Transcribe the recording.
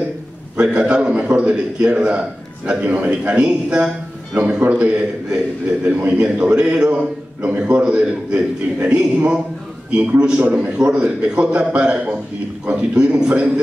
Rescatar lo mejor de la izquierda latinoamericanista, lo mejor del movimiento obrero, lo mejor del kirchnerismo, incluso lo mejor del PJ para constituir un frente.